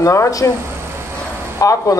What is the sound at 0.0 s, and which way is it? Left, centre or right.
Speech, left.